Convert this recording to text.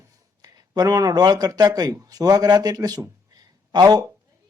બનવાનો ડોળ કરતા કહ્યું, સુહાગ રાત એટલે શું? આવો.